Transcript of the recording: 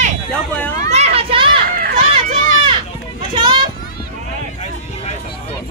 有鬼哦！对，好球，冲啊冲啊，好球！